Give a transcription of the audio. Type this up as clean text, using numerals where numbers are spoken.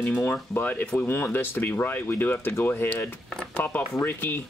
anymore. But if we want this to be right, we do have to go ahead, pop off Ricky.